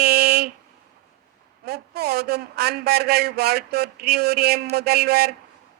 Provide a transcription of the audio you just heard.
முப்போதும் அன்பர்கள் வாழ்த்தொற்றியூர் எம் முதல்வர்.